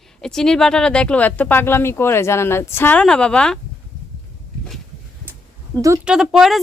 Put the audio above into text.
এই চিনির বাটাটা দেখলো এত পাগলামি করে জানে না। ছাড়ো না বাবা, দুধটা তো পড়ে।